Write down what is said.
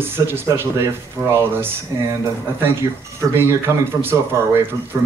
Such a special day for all of us, and I thank you for being here, coming from so far away from